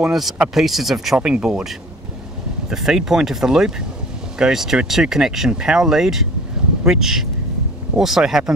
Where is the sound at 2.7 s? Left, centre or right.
Centre.